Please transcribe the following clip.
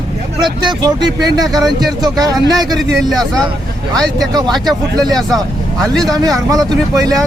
प्रत्येक फावटी पेडण्याकारांचेर जो काय अन्याय करीत येयल्ले आसा, आयज ताका वाचा फुटलेली आसा. हालींच आमी हरमला तुमी पळयल्यात.